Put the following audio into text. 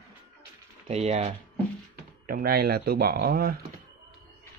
Thì trong đây là tôi bỏ.